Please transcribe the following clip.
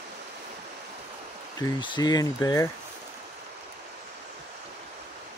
Do you see any bear?